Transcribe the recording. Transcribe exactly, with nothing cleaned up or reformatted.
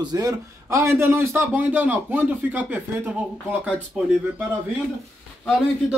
Cruzeiro. Ah, ainda não está bom, ainda não. Quando ficar perfeito, eu vou colocar disponível para venda. Além aqui da